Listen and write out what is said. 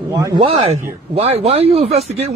Why? Why are you investigating?